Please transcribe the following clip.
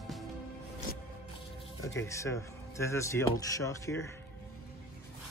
Okay, so this is the old shock here.